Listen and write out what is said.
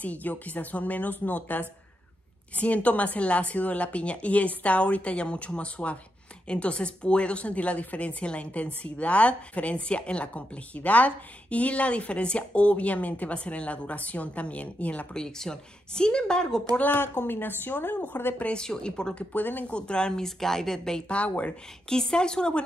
Quizás son menos notas, siento más el ácido de la piña y está ahorita ya mucho más suave. Entonces puedo sentir la diferencia en la intensidad, diferencia en la complejidad y la diferencia obviamente va a ser en la duración también y en la proyección. Sin embargo, por la combinación a lo mejor de precio y por lo que pueden encontrar Missguided Bay Power, quizá es una buena